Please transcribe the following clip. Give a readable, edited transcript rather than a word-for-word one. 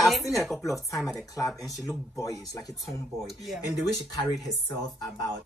I've seen her a couple of times at the club and she looked boyish, like a tomboy. Yeah. And the way she carried herself about.